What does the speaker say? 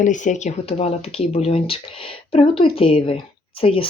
Як я готувала такий бульончик. Приготуйте і ви. Це є.